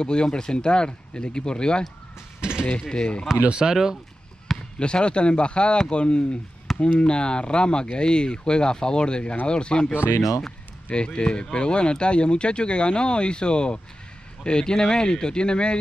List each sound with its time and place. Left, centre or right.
0.0 s speech: left
3.4 s speech: right
3.7 s speech: centre
4.7 s speech: left
10.9 s speech: left